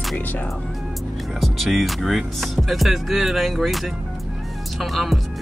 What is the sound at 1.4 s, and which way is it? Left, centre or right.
Music, centre.